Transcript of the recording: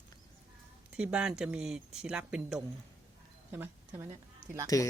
ที่บ้านจะมีทีรักเป็นดง ใช่ไหมใช่ไหมเนี่ยทีรัก ถือ